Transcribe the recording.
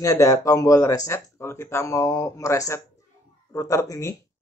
Ini ada tombol reset. Kalau kita mau mereset router ini.